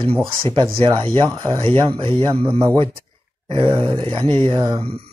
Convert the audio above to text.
المخصبات الزراعية هي مواد يعني.